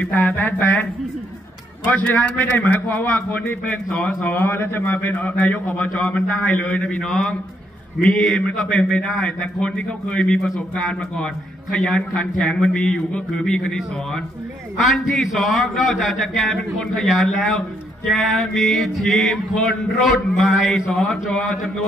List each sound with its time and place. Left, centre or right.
0.2 s a man's voice: left
2.0 s a man's voice: left
4.2 s a man's voice: left; by 10.5 s centre
11.8 s a man's voice: centre
14.8 s male singing: centre